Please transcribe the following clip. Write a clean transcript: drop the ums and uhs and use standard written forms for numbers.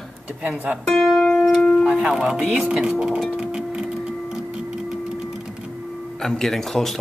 Depends on how well these pins will hold. I'm getting close to